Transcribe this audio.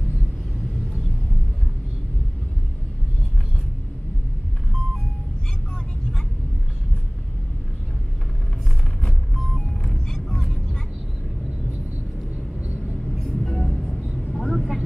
この先。